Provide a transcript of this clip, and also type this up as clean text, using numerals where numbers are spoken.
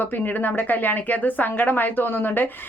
പിന്നീട് നമ്മുടെ കല്യാണിക്ക് അത് സങ്കടമായി തോന്നുന്നുണ്ട്.